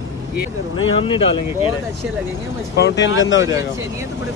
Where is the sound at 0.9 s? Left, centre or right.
Centre.